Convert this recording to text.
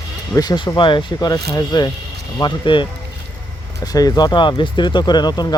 বিশেষ উপায়ে শিকড়ের সাহায্যে মাটিতে সেই জটা বিস্তৃত করে নতুন।